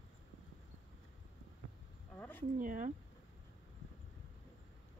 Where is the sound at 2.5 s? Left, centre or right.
Right.